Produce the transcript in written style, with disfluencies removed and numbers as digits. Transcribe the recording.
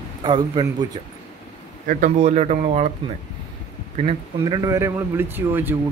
അതും പെൺപൂച്ച. 8-9 കൊല്ലമായിട്ട് നമ്മൾ വളർത്തുന്നത്. പിന്നെ ഒന്ന് രണ്ട് പേരെ നമ്മൾ വിളിച്ച് ചോദിച്ചു.